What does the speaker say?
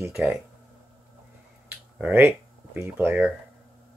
Alright, B player.